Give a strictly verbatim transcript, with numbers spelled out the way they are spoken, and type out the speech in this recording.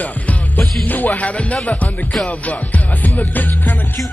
But she knew I had another undercover. I seen a bitch kinda cute.